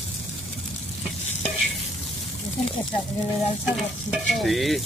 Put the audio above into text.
Es el que le da el saborcito. Sí.